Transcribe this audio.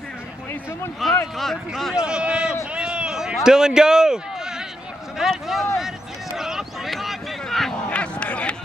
Hey, someone cut. Dylan, go!